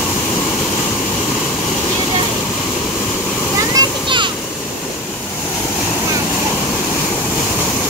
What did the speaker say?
Comel sikit.